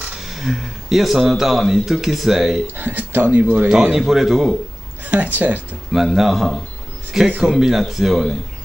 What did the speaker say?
Io sono Tony, tu chi sei? Tony pure io. Tony pure tu? Certo. Ma no, che Sì, sì. combinazione.